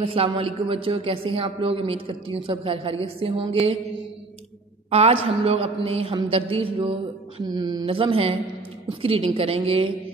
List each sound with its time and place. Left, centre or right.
0.0 s a woman's voice: right
4.9 s a woman's voice: right